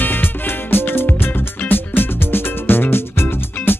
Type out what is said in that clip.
(no speech)